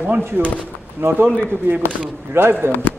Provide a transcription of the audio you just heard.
Want you not only to be able to derive them,